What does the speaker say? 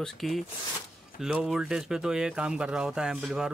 उसकी low voltage पे तो ये काम कर रहा होता है एम्पलीफायर।